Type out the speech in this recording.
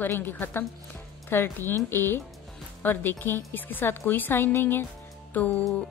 करेंगे ख़त्म, 13a, और देखें इसके साथ कोई साइन नहीं है तो।